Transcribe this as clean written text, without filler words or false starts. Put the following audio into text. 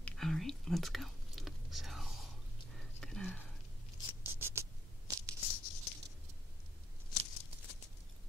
All right, let's go. So, gonna.